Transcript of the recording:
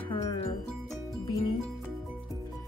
Her beanie.